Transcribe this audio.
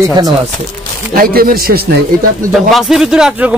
এখানেও আছে, আইটেমের শেষ নাই। এটা আপনি যখন বাসের ভিতরে 8 রকম।